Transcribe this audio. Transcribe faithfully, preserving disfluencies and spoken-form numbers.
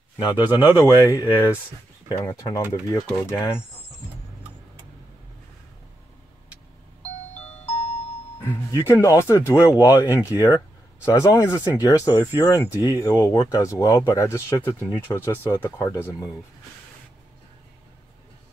Now there's another way is, here I'm gonna turn on the vehicle again. You can also do it while in gear. So as long as it's in gear, so if you're in D, it will work as well, but I just shifted to neutral just so that the car doesn't move.